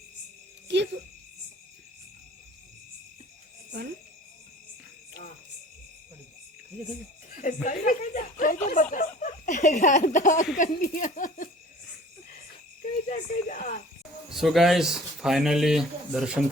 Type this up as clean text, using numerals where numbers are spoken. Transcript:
So guys, finally દર્શન.